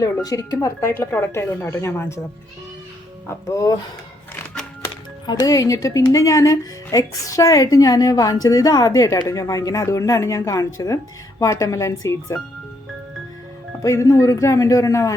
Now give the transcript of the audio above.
ഉള്ളൂ. ശരിക്കും വർത്തായിട്ടുള്ള പ്രോഡക്റ്റ് ആയതുകൊണ്ടാട്ടോ ഞാൻ വാങ്ങിച്ചത്. അപ്പോൾ അത് കഴിഞ്ഞിട്ട് പിന്നെ ഞാൻ എക്സ്ട്രാ ആയിട്ട് ഞാൻ വാങ്ങിച്ചത്, ഇത് ആദ്യമായിട്ടാട്ടോ ഞാൻ വാങ്ങിക്കുന്നത്, അതുകൊണ്ടാണ് ഞാൻ കാണിച്ചത്, വാട്ടർമെലൺ സീഡ്സ്. അപ്പോൾ ഇത് 100 ഗ്രാമിന്റെ ഒരെണ്ണം.